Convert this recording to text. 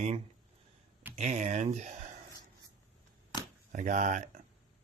And I got